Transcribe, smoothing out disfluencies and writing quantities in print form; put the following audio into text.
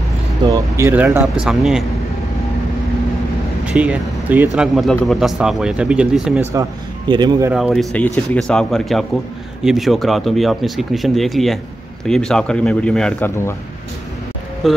तो ये रिज़ल्ट आपके सामने है, ठीक है। तो ये इतना मतलब ज़बरदस्त साफ़ हो जाता है। अभी जल्दी से मैं इसका ये रिम वगैरह और ये सही अच्छे तरीके से साफ़ करके आपको ये भी शो कराता हूँ। अभी आपने इसकी कंडीशन देख लिया है, तो ये भी साफ़ करके मैं वीडियो में ऐड कर दूँगा। तो।